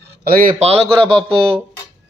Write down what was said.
అలాగే పాలకూర పప్పు.